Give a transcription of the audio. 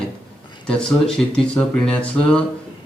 त्याचं शेतीचं पिण्याचं.